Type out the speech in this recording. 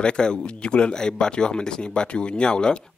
Rek jugalal ay baat yoo xamante ni baat yu ñaaw la.